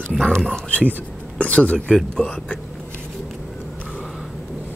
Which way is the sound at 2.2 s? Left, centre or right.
Left.